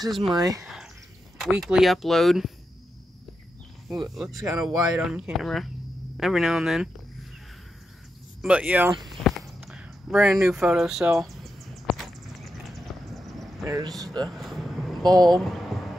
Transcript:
This is my weekly upload. Ooh, it looks kind of wide on camera every now and then. But yeah, brand new photocell. There's the bulb.